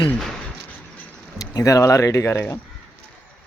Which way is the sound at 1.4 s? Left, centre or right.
Left.